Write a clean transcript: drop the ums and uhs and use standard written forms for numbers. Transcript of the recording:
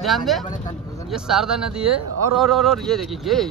ध्यान दे, ये शारदा नदी है। और ये देखिए, ये।